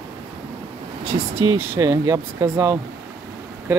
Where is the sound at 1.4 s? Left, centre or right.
Centre.